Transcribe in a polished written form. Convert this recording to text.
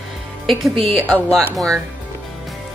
It could be a lot more.